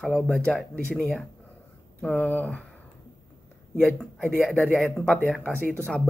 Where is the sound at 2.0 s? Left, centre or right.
Left.